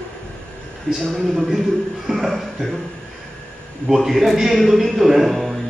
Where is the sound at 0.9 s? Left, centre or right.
Centre.